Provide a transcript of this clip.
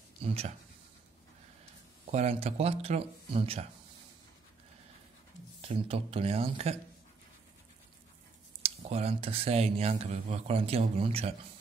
Non c'è. 44 non c'è. 38 neanche. 46 neanche, perché la quarantina proprio non c'è.